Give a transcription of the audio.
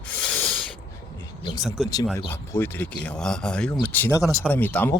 영상 끊지 말고 한번 보여드릴게요. 아, 이거 뭐 지나가는 사람이 따먹.